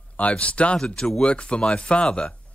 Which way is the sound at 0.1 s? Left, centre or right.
Left.